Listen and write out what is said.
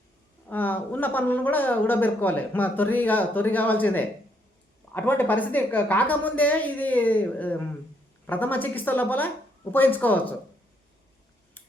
ఉన్న పనులను కూడా ఊడబెరుక్కోవాలి. మా తొర్రి కావాల్సిందే. అటువంటి పరిస్థితి కాకముందే ఇది ప్రథమ చికిత్స లోపల ఉపయోగించుకోవచ్చు.